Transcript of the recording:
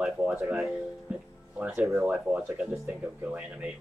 Life logic, when I say real life logic, I just think of GoAnimate.